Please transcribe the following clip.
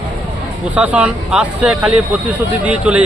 প্রশাসন আসছে, খালি প্রতিশ্রুতি দিয়ে চলে।